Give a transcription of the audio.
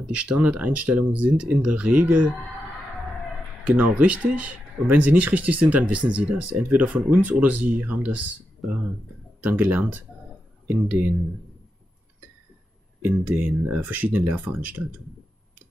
Die Standardeinstellungen sind in der Regel genau richtig. Und wenn sie nicht richtig sind, dann wissen Sie das. Entweder von uns oder Sie haben das dann gelernt in den verschiedenen Lehrveranstaltungen.